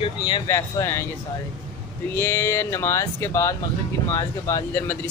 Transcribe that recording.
लिए हैं, वेफर हैं ये सारे। तो ये नमाज के बाद, मगरिब की नमाज के बाद इधर मदरसे।